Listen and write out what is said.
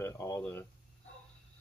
All the